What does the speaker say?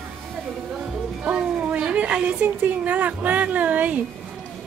โอ้ยเป็นอลิสจริงๆ น่ารักมากเลย